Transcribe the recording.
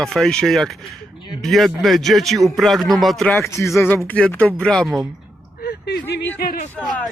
Na fejsie, jak biedne dzieci upragną atrakcji za zamkniętą bramą. Z nimi nie.